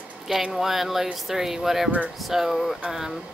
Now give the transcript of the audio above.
Gain one, lose three, whatever. So.